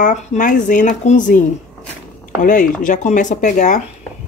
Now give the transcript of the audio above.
A maisena com zinho. Olha aí, já começa a pegar.